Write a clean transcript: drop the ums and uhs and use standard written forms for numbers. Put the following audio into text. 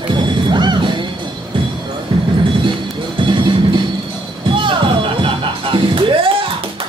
Yeah!